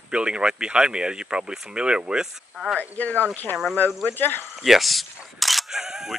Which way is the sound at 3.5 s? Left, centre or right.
Left.